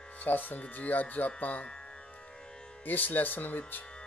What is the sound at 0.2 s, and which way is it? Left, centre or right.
Speech, left.